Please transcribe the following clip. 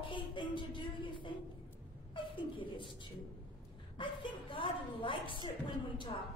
Okay thing to do, you think? I think it is too. I think God likes it when we talk.